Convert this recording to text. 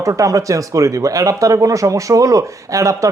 মোটরটা আমরা চেঞ্জ করে দিব। অ্যাডাপ্টারের কোনো সমস্যা হলো, অ্যাডাপ্টার।